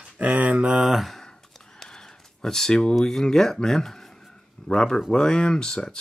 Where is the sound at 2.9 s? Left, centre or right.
Centre.